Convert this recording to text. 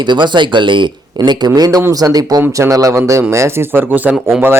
விவசாயிகளே, இன்னைக்கு மீண்டும் சந்திப்போம் சேனலை வந்து மேசிஸ் ஃபர்கூசன் 9.